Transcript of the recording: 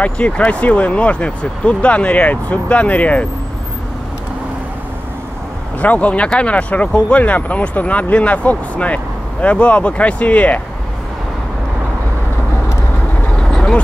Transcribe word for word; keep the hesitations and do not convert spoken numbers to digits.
Какие красивые ножницы. Туда ныряют, сюда ныряют. Жалко, у меня камера широкоугольная, потому что на длиннофокусной было бы красивее. Потому